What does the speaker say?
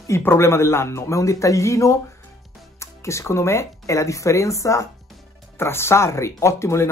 il problema dell'anno, ma è un dettaglino che secondo me è la differenza tra Sarri, ottimo allenatore,